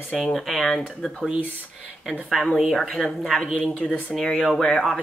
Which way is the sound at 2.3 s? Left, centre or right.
Centre.